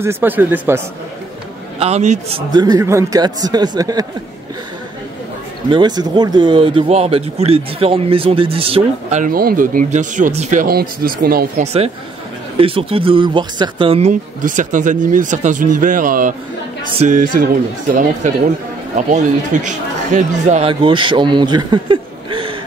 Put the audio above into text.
Espace, il y a de l'espace. Armit 2024. Mais ouais, c'est drôle de voir du coup les différentes maisons d'édition allemandes, donc bien sûr différentes de ce qu'on a en français, et surtout de voir certains noms de certains animés, de certains univers, c'est drôle, c'est vraiment très drôle. Alors par contre, il y a des trucs très bizarres à gauche, oh mon dieu.